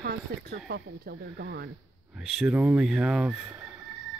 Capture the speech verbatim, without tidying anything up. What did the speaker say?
Constant kerfuffle till they're gone. I should only have